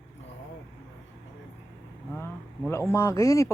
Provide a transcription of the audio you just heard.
Oo, meron pa rin. Ah, mula umaga yun eh.